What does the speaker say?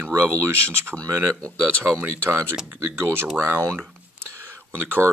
Revolutions per minute, that's how many times it goes around. When the car